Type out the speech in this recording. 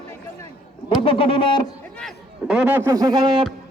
বিপক্ষ টিমের সেখানে।